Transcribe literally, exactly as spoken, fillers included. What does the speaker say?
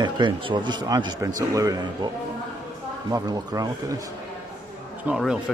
In. So I've just I've just been to Loo in here, but I'm having a look around. Look at this. It's not a real fish.